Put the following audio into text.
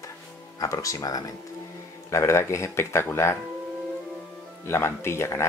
Aproximadamente. La verdad que es espectacular la mantilla canaria.